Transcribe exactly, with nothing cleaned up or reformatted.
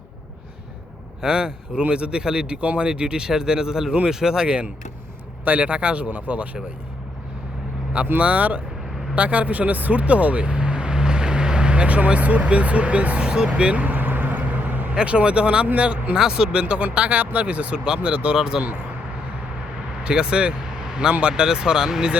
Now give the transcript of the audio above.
হ্যাঁ, রুমে যদি খালি কোম্পানি ডিউটি শেষ দেন, যদি খালি রুমে শুয়ে থাকেন, তাইলে টাকা আসবো না প্রবাসে ভাই। আপনার টাকার পিছনে ছুটতে হবে। এক সময় ছুটবেন, ছুটবেন, ছুটবেন, এক সময় যখন আপনার না ছুটবেন তখন টাকা আপনার পিছনে ছুটবো আপনার দৌড়ার জন্য। ঠিক আছে, নাম্বারটারে ছড়ান নিজে।